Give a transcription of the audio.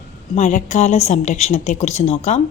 മഴക്കാല സംരക്ഷണത്തെക്കുറിച്ച് നോക്കാം.